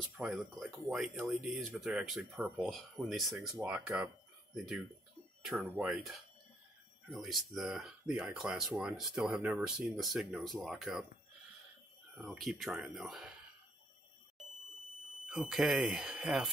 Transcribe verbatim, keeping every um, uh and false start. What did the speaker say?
Probably look like white L E Ds, but they're actually purple. When these things lock up, they do turn white. At least the, the iClass one. Still have never seen the Signos lock up. I'll keep trying though. Okay, half.